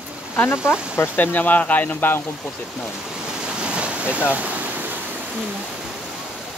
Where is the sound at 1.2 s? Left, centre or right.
Left.